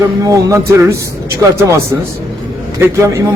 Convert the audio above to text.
İmamoğlu'ndan terörist çıkartamazsınız. Ekrem İmamoğlu.